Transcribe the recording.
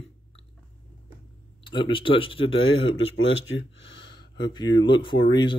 Hope this touched you today. I hope this blessed you. Hope you look for a reason.